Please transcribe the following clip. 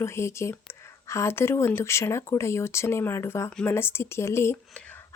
ಹೇಗೆ? ಆದರೂ ಒಂದು ಕ್ಷಣ ಕೂಡ ಯೋಚನೆ ಮಾಡುವ ಮನಸ್ಥಿತಿಯಲ್ಲಿ.